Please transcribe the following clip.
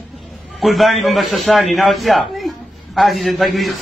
قوربانی بم بە شەشانی ناوچیا ئازیزت بە ئینگلیزی.